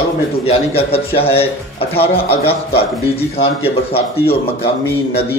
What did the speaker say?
में तुग़यानी का खदशा है। 18 अगस्त तक डीजी खान के बरसाती और मकामी नदी।